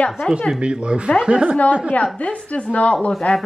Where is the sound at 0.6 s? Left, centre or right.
Right.